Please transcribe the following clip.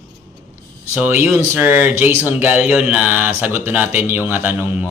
So yun, Sir Jason Galion, na sagot na natin yung tanong mo.